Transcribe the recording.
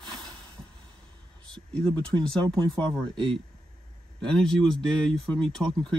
Either between a 7.5 or 8. The energy was there, you feel me? Talking crazy.